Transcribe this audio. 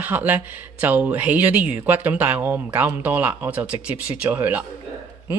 刻呢，就起咗啲魚骨，咁但係我唔搞咁多啦，我就直接雪咗佢啦。咁。